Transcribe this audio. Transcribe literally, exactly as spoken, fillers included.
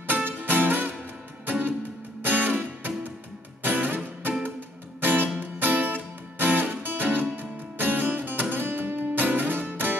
(no speech)